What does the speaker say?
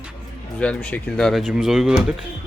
Güzel bir şekilde aracımıza uyguladık.